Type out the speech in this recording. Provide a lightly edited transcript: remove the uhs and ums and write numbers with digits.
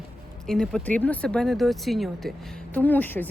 І не потрібно себе недооцінювати, тому що